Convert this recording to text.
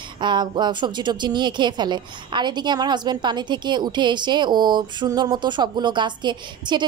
সবজি টবজি নিয়ে খেয়ে ফেলে। আর এদিকে আমার হাজব্যান্ড পানি থেকে উঠে এসে ও সুন্দর মতো সবগুলো গাছকে ছেটে।